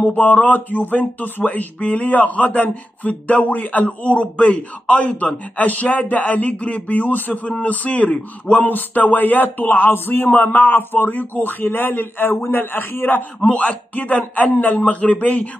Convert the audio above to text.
مباراة يوفنتوس وإشبيلية غدا في الدوري الأوروبي. أيضا أشاد أليجري بيوسف النصيري ومستوياته العظيمة مع فريقه خلال الآونة الأخيرة، مؤكدا أن المغربي.